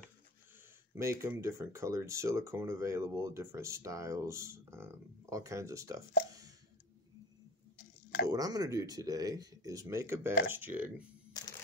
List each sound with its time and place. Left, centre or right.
0.9 s speech: centre
8.3 s speech: centre
11.4 s camera: centre